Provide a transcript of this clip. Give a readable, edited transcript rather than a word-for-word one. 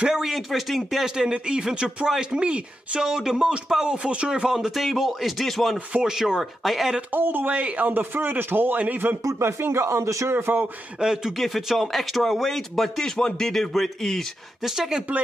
Very interesting test, and it even surprised me. So the most powerful servo on the table is this one for sure. I added all the way on the furthest hole and even put my finger on the servo to give it some extra weight, but this one did it with ease. The second place.